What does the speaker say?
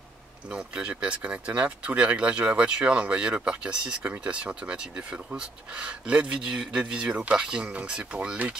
Donc le GPS Connect Nav, tous les réglages de la voiture, donc vous voyez le parc assist, commutation automatique des feux de route, l'aide visuelle au parking, donc c'est pour les